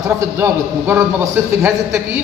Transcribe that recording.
أطراف الضاغط مجرد ما بصيت في جهاز التكييف.